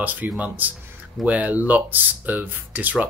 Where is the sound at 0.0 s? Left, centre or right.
Right.